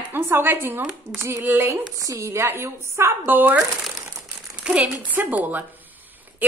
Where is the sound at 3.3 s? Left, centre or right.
Right.